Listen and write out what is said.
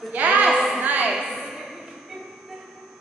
Yes, nice.